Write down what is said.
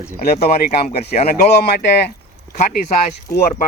એટલે તમારી કામ કરશે. અને ગળો માટે ખાટી છાશ, કુંવર.